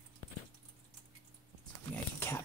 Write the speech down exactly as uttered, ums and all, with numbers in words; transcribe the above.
Something I can cap.